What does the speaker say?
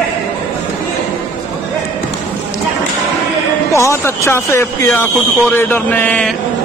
बहुत अच्छा सेव किया खुद को रेडर ने।